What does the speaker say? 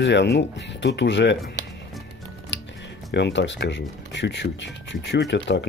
Друзья, ну тут уже, я вам так скажу, чуть-чуть, чуть-чуть вот так.